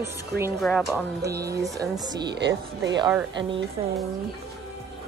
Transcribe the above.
Screen grab on these and see if they are anything.